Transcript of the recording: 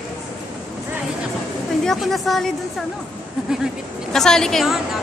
Hindi ako nasali dun sa ano. Kasali kayo.